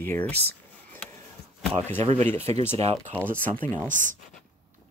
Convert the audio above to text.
Years, because everybody that figures it out calls it something else.